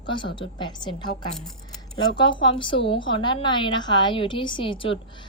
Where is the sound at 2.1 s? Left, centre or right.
Centre.